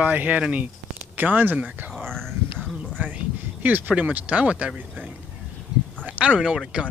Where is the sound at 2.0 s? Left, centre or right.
Centre.